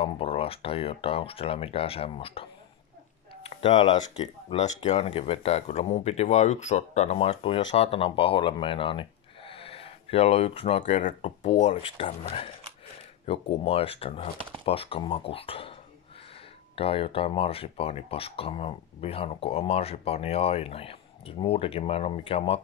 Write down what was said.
Hampurilaista tai jotain, onko teillä mitään semmoista? Tää läski ainakin vetää kyllä. Mun piti vaan yksi ottaa, ne maistuu ihan saatanan pahoille meinaa, niin siellä on yksi nakerrettu puoliksi tämmönen. Joku maistanut ihan paskan makusta. Tää on jotain marsipaanipaskaa. Mä oon vihannut kun marsipaani aina. Ja siis muutenkin mä en oo mikään.